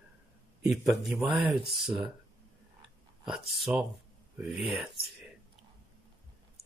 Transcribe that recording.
И поднимаются отцом ветви.